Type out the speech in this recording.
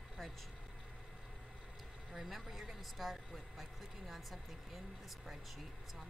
Spreadsheet. Now remember, you're going to start by clicking on something in the spreadsheet. So I'm